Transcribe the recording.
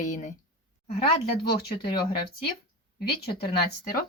Гра для 2-4 гравців від 14 років.